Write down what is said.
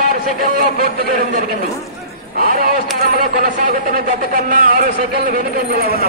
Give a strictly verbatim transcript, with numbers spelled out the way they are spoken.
ఆరు సెకండ్లో పూర్తి చేయడం జరిగింది. ఆరవ స్థానంలో కొనసాగుతున్న జత కన్నా ఆరు సెకండ్లు వెనుకంజలో ఉన్న.